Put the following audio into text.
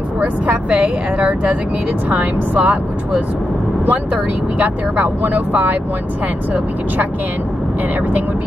Forest Cafe at our designated time slot, which was 1:30. We got there about 1:05, 1:10 so that we could check in and everything would be